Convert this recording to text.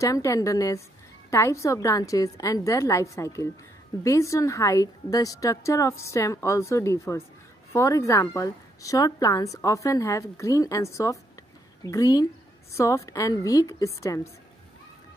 Stem tenderness, types of branches and their life cycle. Based on height, the structure of stem also differs. For example, short plants often have green, soft and weak stems.